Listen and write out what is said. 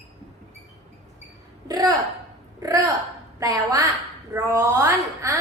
เรอเรอแปลว่า ร้อน